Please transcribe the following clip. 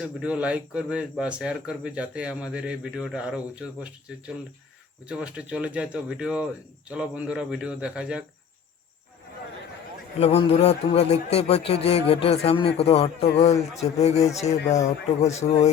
Video like করবে বা share করবে, যাতে আমাদের এই ভিডিওটা আরও উচ্চ পোস্টে চলে যায়। তো ভিডিও চলো বন্ধুরা, ভিডিও দেখা যাক। হ্যালো বন্ধুরা, তোমরা দেখতেই পাচ্ছ যে গেটের সামনে কত হট্টগোল চেপে গেছে বা হট্টগোল শুরু হয়ে।